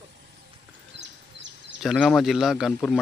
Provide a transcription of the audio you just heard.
జనగామ జిల్లా గన్పూర్.